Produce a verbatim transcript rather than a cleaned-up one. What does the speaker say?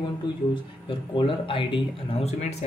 Want to use your caller I D announcements.